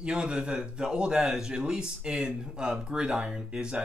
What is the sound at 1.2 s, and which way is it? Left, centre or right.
Speech, centre.